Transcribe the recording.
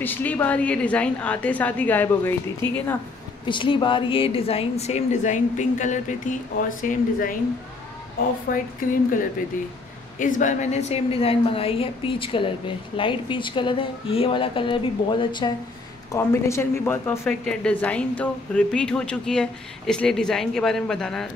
पिछली बार ये डिज़ाइन आते साथ ही गायब हो गई थी, ठीक है ना। पिछली बार ये design same design pink colour पे थी और same design off white cream colour पे थी। इस बार मैंने सेम डिज़ाइन मंगाई है पीच कलर पे, light peach colour है। ये वाला कलर भी बहुत अच्छा है, कॉम्बिनेशन भी बहुत परफेक्ट है। डिज़ाइन तो रिपीट हो चुकी है, इसलिए डिज़ाइन के बारे में बताना।